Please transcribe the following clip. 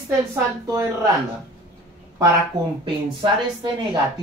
El salto de rana para compensar este negativo.